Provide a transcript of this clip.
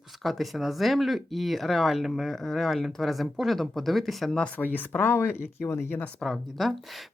Спускатися на землю і реальним тверезим поглядом подивитися на свої справи, які вони є насправді. Да?